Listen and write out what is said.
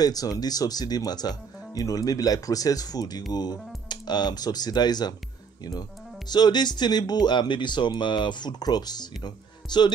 On this subsidy matter, you know, maybe like processed food, you go subsidize them, you know. So this Tinubu, maybe some food crops, you know. So.